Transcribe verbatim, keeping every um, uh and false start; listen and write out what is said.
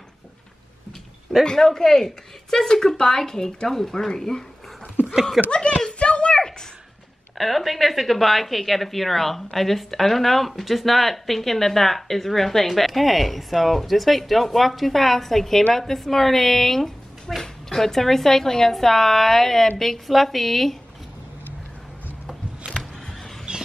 There's no cake. It's just a goodbye cake, don't worry. Oh my God. Look, it still works. I don't think there's a goodbye cake at a funeral. I just, I don't know. Just not thinking that that is a real thing. But okay, so just wait, don't walk too fast. I came out this morning Wait. to put some recycling outside and big fluffy.